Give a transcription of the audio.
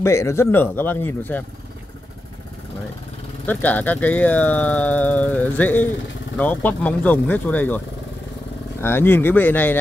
Bệ nó rất nở, các bác nhìn mà xem. Đấy. Tất cả các cái rễ nó quắp móng rồng hết xuống đây rồi. Nhìn cái bệ này.